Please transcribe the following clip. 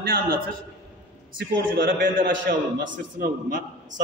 Ne anlatır? Sporculara belden aşağı vurma, sırtına vurma,